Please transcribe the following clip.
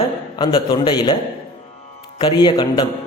அந்த தொண்டையில கரிய கண்டம்.